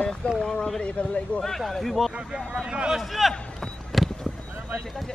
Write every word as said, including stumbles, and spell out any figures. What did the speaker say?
Still one wrong with it, you gotta let go. You want.